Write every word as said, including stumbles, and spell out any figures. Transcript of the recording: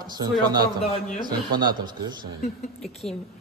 Своим Свое фанатам. Оправдание. Своим фанатам скажи что-нибудь. Каким?